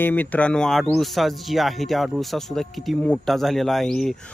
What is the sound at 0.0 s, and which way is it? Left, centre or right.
Speech, centre.